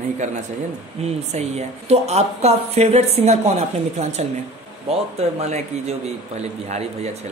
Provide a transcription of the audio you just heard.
नहीं करना चाहिए ना। सही है। तो आपका फेवरेट सिंगर कौन है अपने मिथिलांचल में? बहुत माने कि जो भी पहले बिहारी भैया।